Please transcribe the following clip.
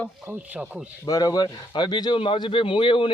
ખુશ છો, ખુશ. બરોબર. હવે બીજું માવજીભાઈ, હું એવું.